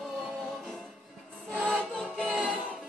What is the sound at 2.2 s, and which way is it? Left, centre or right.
Music, centre.